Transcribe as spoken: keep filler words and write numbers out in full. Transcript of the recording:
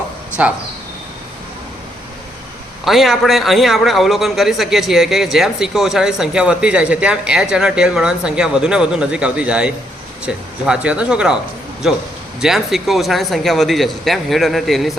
છાપ. અહીં આપણે અહીં આપણે અવલોકન કરી શકીએ છીએ કે જેમ સિક્કો ઉછાળવાની સંખ્યા વધતી જાય છે, તેમ એચ અને ટેલ મળવાની સંખ્યા વધુને વધુ નજીક આવતી જાય છે. જો, સાચી વાત ને છોકરાઓ? જો, જેમ સિક્કો ઉછાળવાની સંખ્યા વધી જાય છે તેમ હેડ અને ટેલની.